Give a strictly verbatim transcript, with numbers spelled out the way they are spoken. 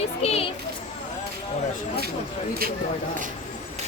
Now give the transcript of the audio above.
কি?